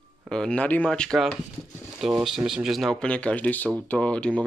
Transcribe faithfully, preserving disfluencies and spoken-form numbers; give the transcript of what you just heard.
Nadýmáčka, to si myslím, že zná úplně každý, jsou to dýmovnice.